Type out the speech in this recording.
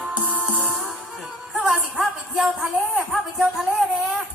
คือว่าสิพาไปเที่ยวทะเลพาไปเที่ยวทะเลแน่